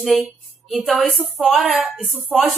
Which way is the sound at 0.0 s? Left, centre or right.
Centre.